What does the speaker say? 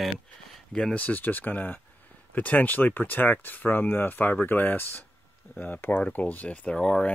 And again, this is just going to potentially protect from the fiberglass particles if there are.